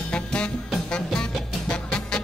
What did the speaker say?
(no speech)